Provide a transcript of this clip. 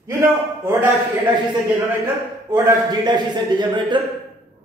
You know O dash A dash is a generator, O dash G dash is a generator.